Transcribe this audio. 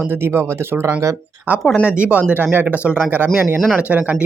வந்து தீபா வந்து சொல்கிறாங்க. அப்போ உடனே தீபா வந்து ரம்யா கிட்ட சொல்கிறாங்க, ரம்யா நீ என்ன நினச்சாலும் கண்டிப்பாக.